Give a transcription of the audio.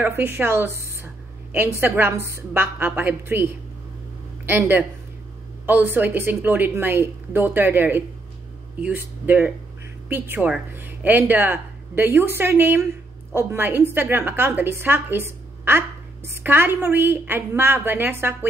Officials Instagram's backup. I have three. And also it is included my daughter there. It used their picture. And the username of my Instagram account that is hacked is at Scotty Marie and Ma Vanessa.